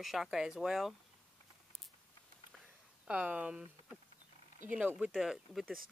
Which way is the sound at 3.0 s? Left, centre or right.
Right.